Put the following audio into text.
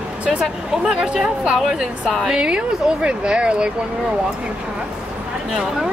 So it's like, oh my gosh, they have flowers inside. Maybe it was over there, like when we were walking past. No.